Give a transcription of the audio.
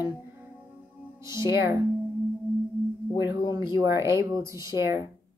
Share with whom you are able to share.